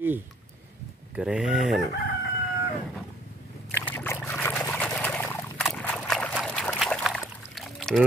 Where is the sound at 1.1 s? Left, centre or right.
Centre.